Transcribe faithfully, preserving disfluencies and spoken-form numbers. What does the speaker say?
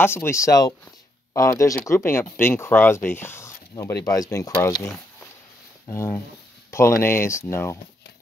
Possibly sell. Uh, there's a grouping of Bing Crosby. Nobody buys Bing Crosby. Uh, Polonaise, no.